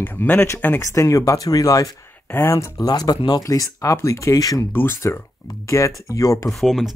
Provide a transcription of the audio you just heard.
Manage and extend your battery life. And last but not least, application booster. Get your performance